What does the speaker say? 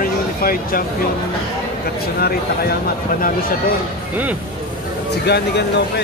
Unified Champion Katsunari Takayama. Panalo siya doon. Si Ganigan Lopez.